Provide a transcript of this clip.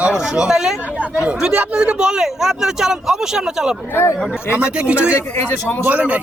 তাহলে যদি আপনাদেরকে বলে হ্যাঁ আপনারা চালান, অবশ্যই আমরা চালাবো। আমাকে কিছু এই যে সমস্যা।